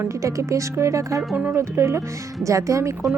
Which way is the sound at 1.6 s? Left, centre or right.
Right.